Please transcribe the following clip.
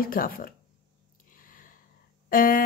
الكافر.